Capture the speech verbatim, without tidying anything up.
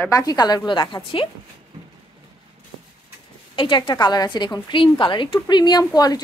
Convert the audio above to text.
বাকি কালারগুলো দেখাচ্ছি। এইটা একটা কালার আছে দেখুন, ক্রিম কালার, একটু প্রিমিয়াম কোয়ালিটি।